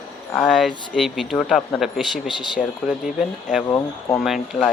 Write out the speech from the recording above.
আজ এই ভিডিওটা আপনারা বেশি বেশি শেয়ার করে দিবেন এবং কমেন্ট, লাইক।